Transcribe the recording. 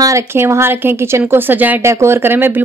रखें वहाँ रखें, किचन को सजाएं, डेकोर करें, मैं।